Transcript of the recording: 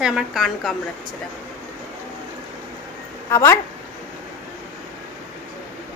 আমার কান কামড়াচ্ছে দেখো। আবার।